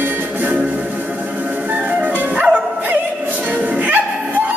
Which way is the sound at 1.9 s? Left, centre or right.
Right.